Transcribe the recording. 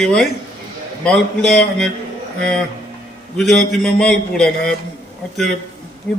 કહેવાય માલપુડા અને ગુજરાતીમાં માલપુડા ને અત્યારે.